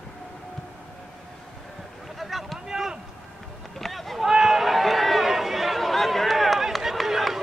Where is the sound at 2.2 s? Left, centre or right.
Centre.